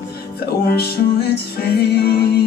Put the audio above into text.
That won't show its face.